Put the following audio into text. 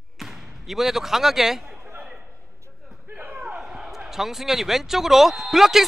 이번에도 강하게 정승현이 왼쪽으로 블로킹.